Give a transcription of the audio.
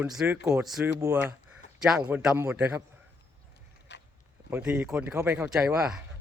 ซื้อโกดซื้อบัวจ้างคนทำหมดนะครับ บางทีคนเขาไม่เข้าใจว่า